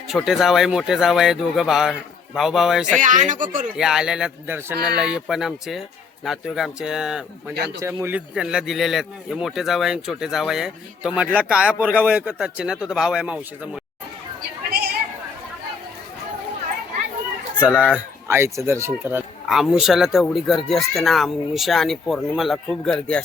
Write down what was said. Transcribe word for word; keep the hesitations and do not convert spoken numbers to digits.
छोटे जावाई, मोठे जावाई, दोघं भाव भाऊ भाऊ आहे सख्खे. हे आलेल्या दर्शनाला. हे पण आमचे नातेवाईक, आमचे म्हणजे आमच्या मुली त्यांना दिलेले आहेत. हे मोठे जावाई आणि छोटे जावाई आहे. तो मधला काळा पोरगा वळखत ना, तो भाव आहे मावशीचा मुलगा. चला, आईचं दर्शन करा. आमुषाला तर एवढी गर्दी असते ना, आमुषा आणि पौर्णिमाला खूप गर्दी असते.